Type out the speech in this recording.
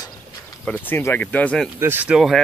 But it seems like it doesn't. This still has